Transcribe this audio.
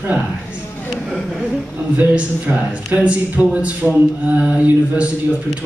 Surprised. I'm very surprised. Pensy Poets from University of Pretoria.